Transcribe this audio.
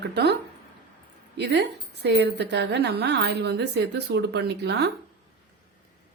இருக்கட்டும். இது செய்யறதுக்காக நம்ம ஆயில் வந்து சேர்த்து சூடு பண்ணிக்கலாம்.